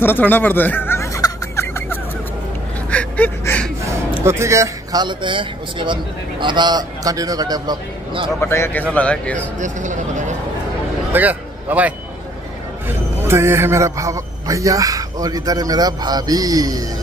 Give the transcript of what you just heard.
थोड़ा छोड़ना पड़ता है। तो ठीक है, खा लेते हैं, उसके बाद आधा कंटिन्यू करते हैं ब्लॉग ना। और बताइए कैसा लगा है टेस्ट? टेस्ट कैसा लगा बताइए। ठीक है, बाय बाय। तो ये है मेरा भैया और इधर है मेरा भाभी।